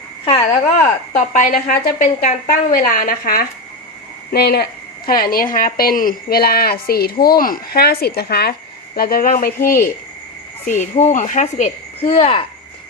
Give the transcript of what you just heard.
ค่ะ แล้วก็ต่อไปนะคะจะเป็นการตั้งเวลานะคะ ในขณะนี้นะคะเป็นเวลา4ทุ่ม50นะคะ เราจะตั้งไปที่4ทุ่ม51เพื่อ